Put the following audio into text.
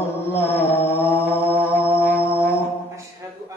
الله. أشهد.